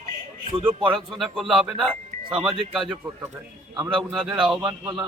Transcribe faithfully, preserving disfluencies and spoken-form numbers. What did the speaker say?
শুধু পড়াশোনা করলে হবে না, সামাজিক কাজও করতে হবে। আমরা উনাদের আহ্বান করলাম।